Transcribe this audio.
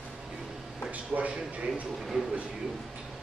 Next question, James, we'll begin with you.